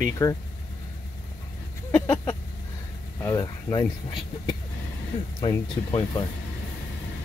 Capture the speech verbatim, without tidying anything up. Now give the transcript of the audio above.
Speaker. A ver, ninety-two point five.